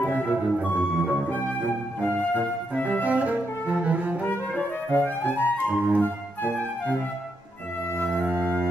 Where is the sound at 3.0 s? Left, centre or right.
Right.